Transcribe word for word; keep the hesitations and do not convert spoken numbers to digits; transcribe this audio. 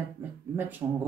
Met, met, met zo'n